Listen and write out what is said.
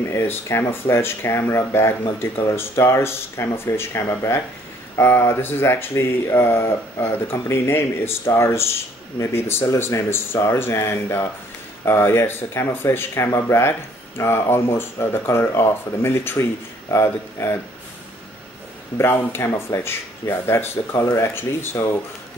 Is Camouflage Camera Bag Multicolor Starz Camouflage Camera Bag. This is actually the company name is Starz, maybe the seller's name is Starz, and yes, the camouflage camera bag, almost the color of the military, the brown camouflage. Yeah, that's the color actually. So.